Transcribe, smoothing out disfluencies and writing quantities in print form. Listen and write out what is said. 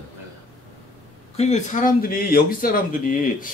그러니까 사람들이 여기 사람들이.